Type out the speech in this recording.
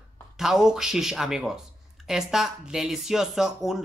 Tavuk şish, amigos. Está delicioso, un